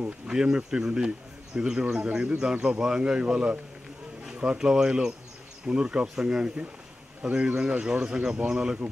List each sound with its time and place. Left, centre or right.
0.3 s speech: centre
4.3 s a sound: right
4.6 s speech: centre